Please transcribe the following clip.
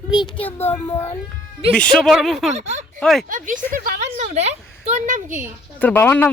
বিশ্ববর্মন। বিশ্ববর্মন। ওই বিশ্ব তোর বাবার নাম রে, তোর নাম কি? তোর বাবার নাম?